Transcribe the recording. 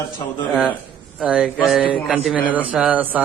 Country manager.